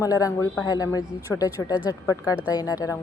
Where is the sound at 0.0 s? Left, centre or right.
Centre.